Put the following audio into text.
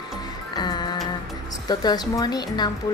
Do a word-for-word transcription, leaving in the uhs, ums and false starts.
Uh, total semua ni enam puluh.